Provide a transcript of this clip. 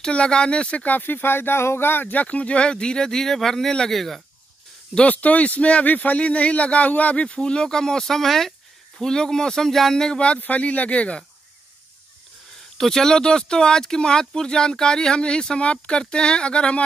लगाने से काफ़ी फायदा होगा, जख्म जो है धीरे धीरे भरने लगेगा। दोस्तों इसमें अभी फली नहीं लगा हुआ, अभी फूलों का मौसम है, फूलों का मौसम जानने के बाद फली लगेगा। तो चलो दोस्तों, आज की महत्वपूर्ण जानकारी हम यही समाप्त करते हैं। अगर हमारे